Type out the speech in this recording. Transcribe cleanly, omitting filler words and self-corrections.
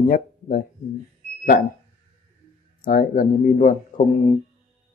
Nhất đây, lại này. Đấy, gần như min luôn, không.